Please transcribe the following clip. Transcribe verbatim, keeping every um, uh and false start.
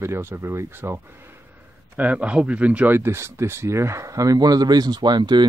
Videos every week. So um, I hope you've enjoyed this this year. I mean, one of the reasons why I'm doing